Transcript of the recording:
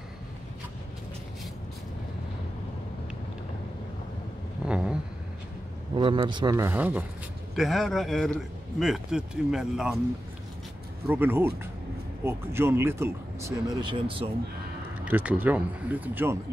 Ja, och vem är det som är med här då? Det här är mötet mellan Robin Hood och John Little, senare känd som Little John. Little John.